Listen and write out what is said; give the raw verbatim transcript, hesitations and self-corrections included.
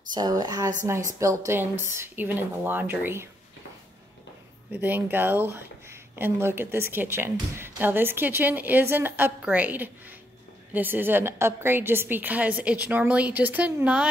So it has nice built-ins even in the laundry. We then go and look at this kitchen. Now this kitchen is an upgrade. This is an upgrade just because it's normally just a nice